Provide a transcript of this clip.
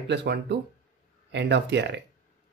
plus 1 to end of the array.